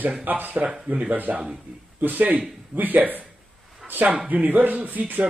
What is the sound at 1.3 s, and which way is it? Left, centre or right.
A man's voice, right.